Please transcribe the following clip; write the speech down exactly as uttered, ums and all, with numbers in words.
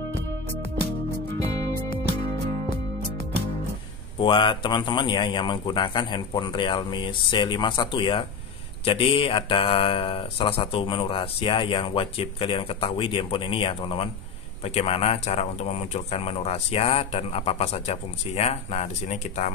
Buat teman-teman ya yang menggunakan handphone Realme C lima satu ya. Jadi ada salah satu menu rahasia yang wajib kalian ketahui di handphone ini ya teman-teman. Bagaimana cara untuk memunculkan menu rahasia dan apa-apa saja fungsinya. Nah, di sini kita